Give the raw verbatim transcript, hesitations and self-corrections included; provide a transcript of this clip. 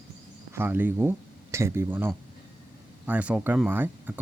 ဟာလေးကိုထည့်ပေးပေါ့နော်။ I forgot my.